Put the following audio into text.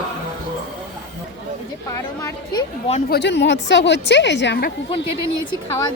এই যে পারমার্থিক বনভোজন মহোৎসব হচ্ছে, এই যে আমরা কুপন কেটে নিয়েছি খাওয়ার।